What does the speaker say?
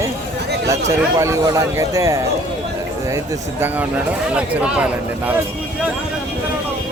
1,00,000 రూపాయలు ఇవ్వడానికైతే రైతు సిద్ధంగా ఉన్నాడు. 1,00,000 రూపాయలు అండి నాలుగు.